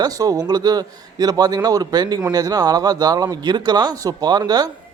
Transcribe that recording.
So உங்களுக்கு இதில் பார்த்தீங்கன்னா ஒரு பெயிண்டிங் பண்ணியாச்சுன்னா அழகாக தாராளமாக இருக்கலாம். ஸோ பாருங்கள்.